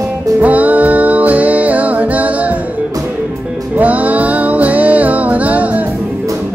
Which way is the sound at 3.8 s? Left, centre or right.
Right.